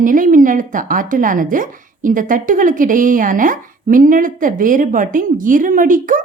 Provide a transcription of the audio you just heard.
நிலை மின்னழுத்த ஆற்றலானது இந்த தட்டுகளுக்கு இடையேயான மின்னழுத்த வேறுபாட்டின் இருமடிக்கும்